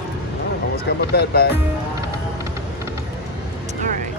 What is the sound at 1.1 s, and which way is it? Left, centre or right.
Speech, left.